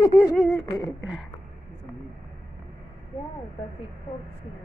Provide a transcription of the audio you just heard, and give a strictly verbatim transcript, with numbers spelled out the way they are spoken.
Yeah, that's it.